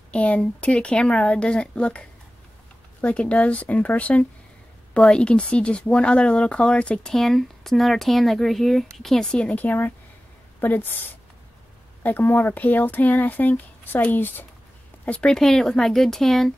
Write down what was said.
And to the camera, it doesn't look like it does in person, but you can see just one other little color. It's like tan. It's another tan like right here. You can't see it in the camera, but it's like more of a pale tan, I think. So I spray painted it with my good tan.